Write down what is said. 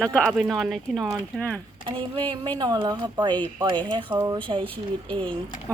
แล้วก็เอาไปนอนในที่นอนใช่ไหม อันนี้ไม่นอนแล้วค่ะปล่อยให้เขาใช้ชีวิตเอง